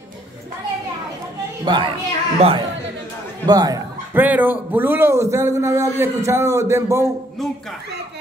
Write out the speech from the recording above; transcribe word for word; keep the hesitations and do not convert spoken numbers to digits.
Vaya, vaya, vaya. Pero, Pululo, ¿usted alguna vez había escuchado Dembow? Nunca.